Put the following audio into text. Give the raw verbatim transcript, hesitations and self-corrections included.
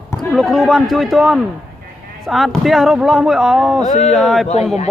លោកគ្រូបានជួយទាន់ស្អាតផ្ទះរបលោះមួយអូស៊ីហើយពង។